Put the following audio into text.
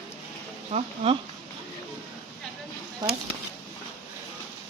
เอาเอา ไป